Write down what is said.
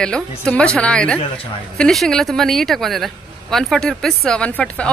ತುಂಬಾ ಚೆನ್ನಾಗಿದೆ. ಫಿನಿಶಿಂಗ್ ಎಲ್ಲ ತುಂಬಾ ನೀಟಾಗಿ ಬಂದಿದೆ. 140 rupees, 145.